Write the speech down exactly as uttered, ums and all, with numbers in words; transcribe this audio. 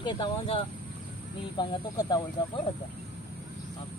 Kita mo sa mi pangato katawa sa pa.